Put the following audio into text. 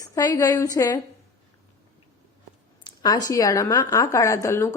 થઈ ગયું છે. આ શિયાળામાં આ કાળા તલનું.